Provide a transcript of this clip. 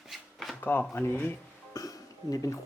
ก็อันนี้ นี่เป็น